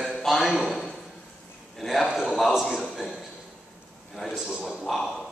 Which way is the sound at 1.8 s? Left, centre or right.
Centre.